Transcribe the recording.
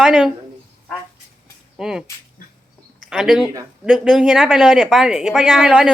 100 ดึง ดึงเฮียนัทไปเลยเดี๋ยวป้าย่าให้100